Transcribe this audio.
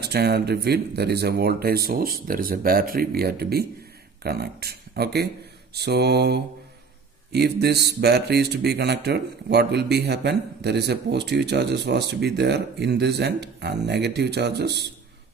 External electric field, there is a voltage source, there is a battery, we have to be connect. Okay, so if this battery is to be connected, what will be happen? There is a positive charges was to be there in this end and negative charges.